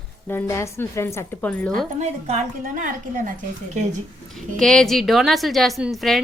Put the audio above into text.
రెండు వేస్తుంది ఫ్రెండ్స్ అరటి పండ్లు. అత్తమ్మ, ఇది కాల్ కిలోనా అర కిలోనా చేసేది? కేజీ. కేజీ డోనాసులు చేస్తుంది ఫ్రెండ్స్.